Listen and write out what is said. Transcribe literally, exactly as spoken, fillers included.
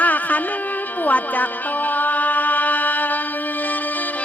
ขันปวดจากตอน